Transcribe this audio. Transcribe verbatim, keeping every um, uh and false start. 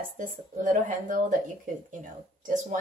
Has this little handle that you could, you know, just one.